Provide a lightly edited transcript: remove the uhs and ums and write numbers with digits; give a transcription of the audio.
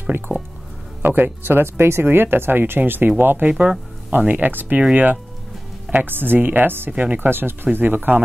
Pretty cool. Okay, so that's basically it. That's how you change the wallpaper on the Xperia XZs. If you have any questions, please leave a comment.